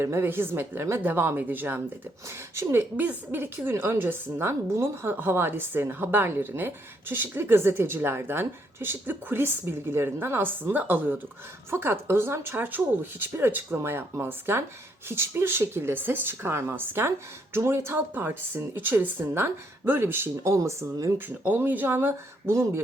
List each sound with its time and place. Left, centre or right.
0.0 s a woman's voice: right
2.6 s speech: right
3.0 s a woman's voice: right
21.2 s a woman's voice: right